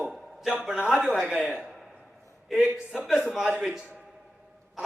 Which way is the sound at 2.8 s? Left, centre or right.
Centre.